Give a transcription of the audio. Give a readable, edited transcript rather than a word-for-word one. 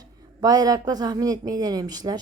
Bayrakla tahmin etmeyi denemişler.